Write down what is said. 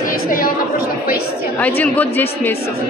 Стояла на прошлом фесте. 1 год 10 месяцев.